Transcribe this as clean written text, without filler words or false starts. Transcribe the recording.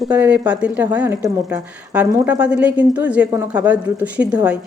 কুকারের এই পাতিলটা হয় অনেকটা মোটা, আর মোটা পাতিলেই কিন্তু যে কোনো খাবার দ্রুত সিদ্ধ হয়।